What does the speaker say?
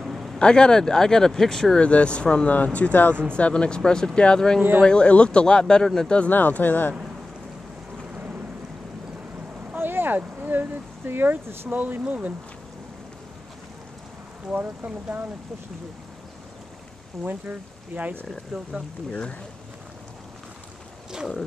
I got a picture of this from the 2007 Express-It Gathering. Yeah. The way it looked a lot better than it does now, I'll tell you that. Oh yeah, the earth is slowly moving. Water coming down and pushes it. In winter, the ice gets built up. Deer. Oh,